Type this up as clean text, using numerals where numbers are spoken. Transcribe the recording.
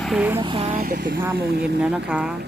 ดูนะคะจะถึง5 โมงเย็นแล้วนะคะ